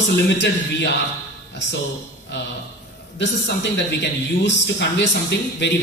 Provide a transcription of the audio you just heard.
Limited we are. So this is something that we can use to convey something very